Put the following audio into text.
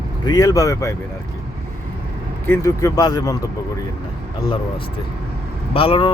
রিয়েলভাবে পাইবেন আর কি। কিন্তু কেউ বাজে মন্তব্য করিয়েন না, আল্লাহর ওয়াস্তে। ভালো।